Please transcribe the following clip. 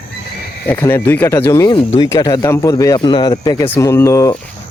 এখানে 2 কাঠা জমি, 2 কাঠার দাম পড়বে আপনার প্যাকেজ মূল্য।